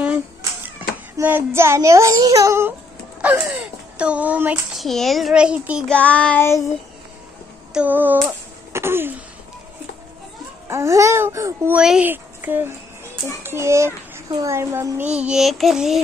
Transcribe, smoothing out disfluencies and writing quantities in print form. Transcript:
मैं जाने वाली हूँ। तो मैं खेल रही थी गाइस, तो वो एक देखिए हमारी मम्मी ये कर रही।